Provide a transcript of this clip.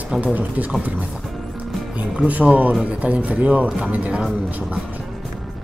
Plantas de los pies con firmeza. Incluso los de talla inferior también llegarán sobrados.